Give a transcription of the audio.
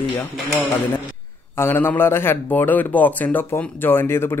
ചെയ്യാം. അതിന് അങ്ങനെ നമ്മളവിടെ ഹെഡ് ബോർഡ് ഒരു ബോക്സിന്റെ ഒപ്പം ജോയിൻ ചെയ്ത്.